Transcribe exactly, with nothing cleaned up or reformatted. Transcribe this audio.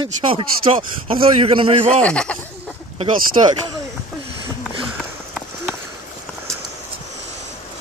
Stop. I thought you were going to move on. I got stuck.